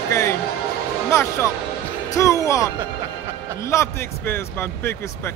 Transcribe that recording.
Game. Mash up. 2-1. Love the experience, man. Big respect.